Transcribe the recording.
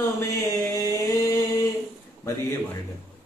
மரியே வாழ்க.